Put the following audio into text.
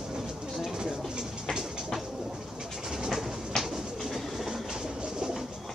Thank you.